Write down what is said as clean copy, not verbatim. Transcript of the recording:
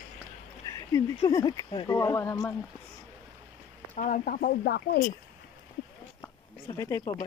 Hindi ko na kaya. Kawawa naman. Parang tataob na ako eh. Sakay tayo pa ba?